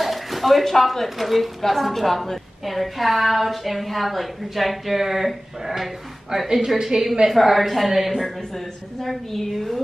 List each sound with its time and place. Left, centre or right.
0.0 s a woman's voice: centre
6.9 s a woman's voice: right
7.2 s a woman's voice: centre
9.0 s a woman's voice: centre